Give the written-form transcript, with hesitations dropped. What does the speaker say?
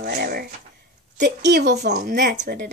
Whatever. The Evophone, that's what it